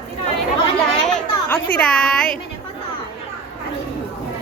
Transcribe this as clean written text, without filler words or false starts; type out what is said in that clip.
ออกซิไดซ์ ออกซิไดซ์